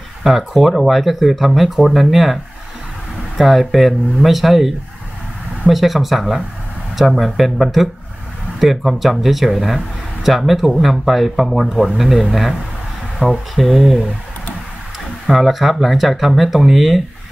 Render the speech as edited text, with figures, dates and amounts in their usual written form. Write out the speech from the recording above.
โค้ดเอาไว้ก็คือทำให้โค้ดนั้นเนี่ยกลายเป็นไม่ใช่คำสั่งละ จะเหมือนเป็นบันทึกเตือนความจำเฉยๆนะฮะ จะไม่ถูกนำไปประมวลผลนั่นเองนะฮะ โอเค เอาละครับ หลังจากทำให้ตรงนี้